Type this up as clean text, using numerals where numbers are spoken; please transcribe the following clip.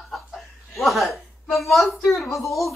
What? The mustard was a little